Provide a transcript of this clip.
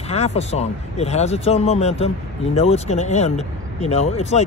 Half a song. It has its own momentum. You know it's going to end. You know, it's like.